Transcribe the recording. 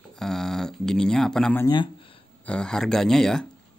Gininya apa namanya? Harganya ya.